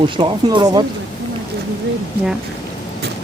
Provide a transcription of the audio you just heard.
Schlafen oder was? Ja.